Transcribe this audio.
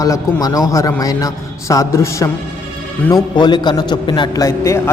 మనోహరమైన సాదృశ్యంను పోలికను చెప్పినట్లయితే.